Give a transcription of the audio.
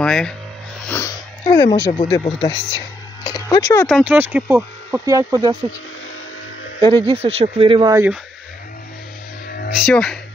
Але може буде, Бог дасть. Ну чого, там трошки по 5, по 10 редісочок вириваю. Все.